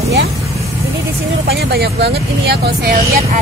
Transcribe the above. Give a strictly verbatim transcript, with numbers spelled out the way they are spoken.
Ya, ini di sini rupanya banyak banget ini ya, kalau saya lihat.